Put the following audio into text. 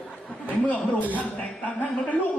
ในเมื่อพระองค์ท่านแต่งตั้งให้มันเป็นลูก